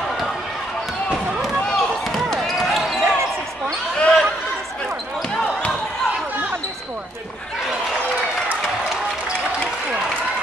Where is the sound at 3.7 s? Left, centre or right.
Centre.